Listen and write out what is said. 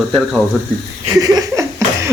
তেল খাওয়া ভর্তি।